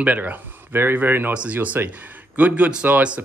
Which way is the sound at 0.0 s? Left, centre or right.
Right.